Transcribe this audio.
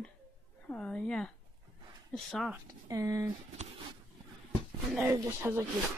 Yeah, it's soft, and there it just has like this.